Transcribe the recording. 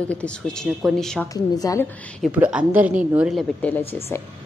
తీసుకొచ్చిన కొన్ని షాకింగ్ నిజాలు ఇప్పుడు అందరినీ నోరెళ్లబెట్టేలా చేశాయి.